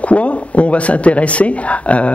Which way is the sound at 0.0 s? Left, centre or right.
Left.